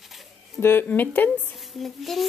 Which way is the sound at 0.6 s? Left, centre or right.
Left.